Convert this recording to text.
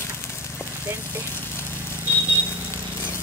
20.